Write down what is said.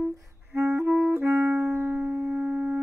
(no speech)